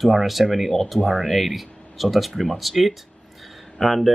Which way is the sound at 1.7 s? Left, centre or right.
Left.